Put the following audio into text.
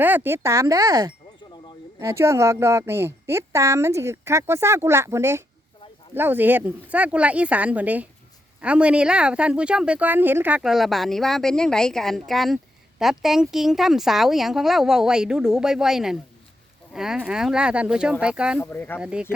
เด้อติดตามเด้อ ช่วงออกดอกนี่ ติดตามมันสิคักกว่าซากุระพุ่นเด้ เล่าสิเฮ็ดซากุระอีสานพุ่นเด้ เอามือนี้ล่าท่านผู้ชมไปก่อนเห็นคักและระบาดนี่ว่าเป็นยังไงการตัดแต่งกิ่งทำสาวอหย่างของเราเว้าไว้ดูๆบ่อยๆนั่น เอาลาท่านผู้ชมไปก่อนสวัสดีครับ สวัสดี